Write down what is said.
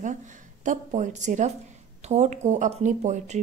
तब पोइट सिर्फ थॉट को अपनी पोइट्री।